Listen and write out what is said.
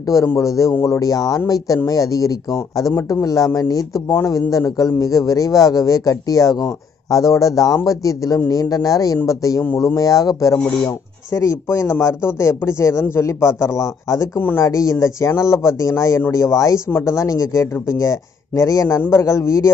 வரும்பொழுது உங்களுடைய ஆண்மைத்தன்மை அதிகரிக்கும். அது மட்டும் இல்லாமல் நீத்து போன விந்தணுக்கள் மிக விரைவாகவே கட்டியாகும். அதோட தாம்பத்தியத்திலும் நீண்ட நேர இன்பத்தையும் முழுமையாக பெற முடியும். சரி, இப்போ இந்த மருத்துவத்தை எப்படி செய்யறதுன்னு சொல்லி பார்த்துடலாம். அதுக்கு முன்னாடி இந்த சேனலில் பார்த்தீங்கன்னா என்னுடைய வாய்ஸ் மட்டும்தான் நீங்கள் கேட்டிருப்பீங்க. நிறைய நண்பர்கள் வீடியோ